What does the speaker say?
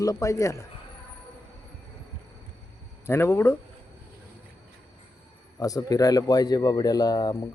पाहिजे याला, नाही ना बाबडू? असं फिरायला पाहिजे बाबड्याला मग.